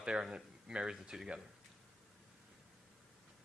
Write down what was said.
There, and it marries the two together.